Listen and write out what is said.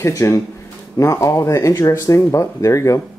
Kitchen. Not all that interesting, but there you go.